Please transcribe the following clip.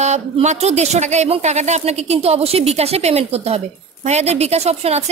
মাত্র 150 টাকা, এবং টাকাটা আপনাকে কিন্তু অবশ্যই বিকাশে পেমেন্ট করতে হবে। ভাইয়াদের বিকাশ অপশন আছে।